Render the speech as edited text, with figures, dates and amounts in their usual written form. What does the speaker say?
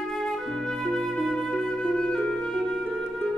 (no speech)